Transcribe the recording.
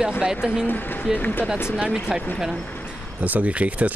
Wir auch weiterhin hier international mithalten können. Da sage ich recht herzlich.